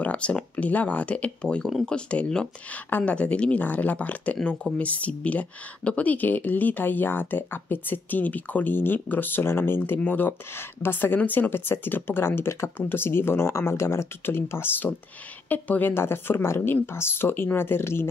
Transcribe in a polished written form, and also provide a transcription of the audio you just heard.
Se no li lavate e poi con un coltello andate ad eliminare la parte non commestibile. Dopodiché li tagliate a pezzettini piccolini, grossolanamente, in modo basta che non siano pezzetti troppo grandi perché appunto si devono amalgamare a tutto l'impasto. E poi vi andate a formare un impasto in una terrina.